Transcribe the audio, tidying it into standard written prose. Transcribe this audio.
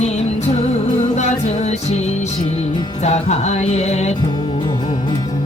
죽어주신 십자가의 도.